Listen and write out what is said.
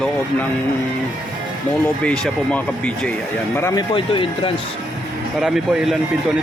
Loob ng Mall of Asia po, mga ka-BJ. Ayan, marami po ito entrance. Marami po ilan pinto nito.